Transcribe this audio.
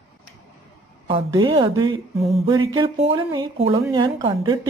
അതെ അതെ, മുമ്പൊരിക്കൽ പോലും ഈ കുളം ഞാൻ കണ്ടിട്ടില്ല.